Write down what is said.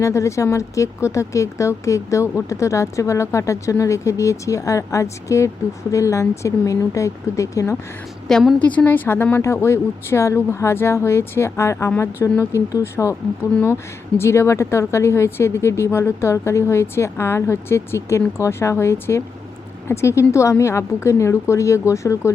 ধরেছে আমার কেক কোথা, কেক দাও কেক দাও, ওটা তো রাত্রেবেলা কাটার জন্য রেখে দিয়েছি। আর আজকে দুপুরের লাঞ্চের মেনুটা একটু দেখে নাও। তেমন কিছু নয়, সাদামাটা ওই উচ্ছে আলু ভাজা হয়েছে। আর আমার জন্য কিন্তু সম্পূর্ণ জিরে বাটা তরকারি হয়েছে, এদিকে ডিম আলুর তরকারি হয়েছে, আর হচ্ছে চিকেন কষা হয়েছে। আজকে কিন্তু আমি আব্বুকে নেড়ু করিয়ে গোসল করিয়ে।